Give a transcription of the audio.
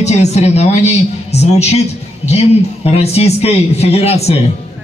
Соревнований звучит гимн Российской Федерации.